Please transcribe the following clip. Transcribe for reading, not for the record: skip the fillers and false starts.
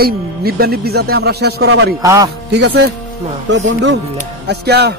এই নিব্বা নিব্বি যাতে আমরা শেষ করা পারি। ঠিক আছে তো বন্ধু, আজকে।